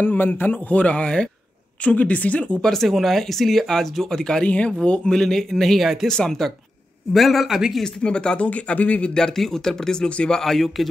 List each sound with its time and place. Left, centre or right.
0.0 s a man's voice: left
2.6 s speech: centre
6.0 s a man's voice: centre
7.8 s a man's voice: centre
9.1 s speech: centre
10.4 s a man's voice: centre